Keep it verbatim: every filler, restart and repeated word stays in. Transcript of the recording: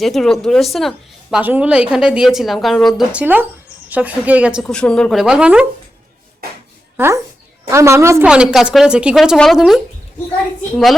যেহেতু রোদ্দুর এসছে না, বাসনগুলো এইখানটায় দিয়েছিলাম, কারণ রোদ্দুর ছিল, সব শুকিয়ে গেছে খুব সুন্দর করে। বল মানু। হ্যাঁ, আর মানু আজকে অনেক কাজ করেছে। কি করেছো বলো তুমি? কি করেছি? বলো।